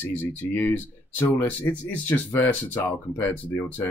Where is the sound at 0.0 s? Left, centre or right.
Left.